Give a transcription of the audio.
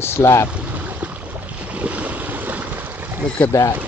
Slab. Look at that.